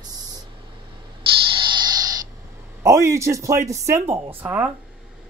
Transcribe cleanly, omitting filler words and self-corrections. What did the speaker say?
Oh, you just played the cymbals, huh?